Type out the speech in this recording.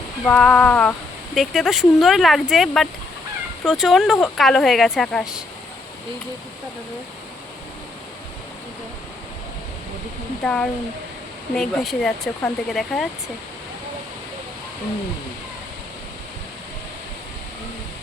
বাহ, দেখতে তো সুন্দর লাগছে, বাট প্রচণ্ড কালো হয়ে গেছে আকাশ। এই যে কুত্তাটা। দারুণ মেঘ ভেসে যাচ্ছে ওখান থেকে দেখা যাচ্ছে।